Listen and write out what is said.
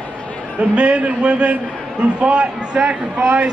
The men and women who fought and sacrificed.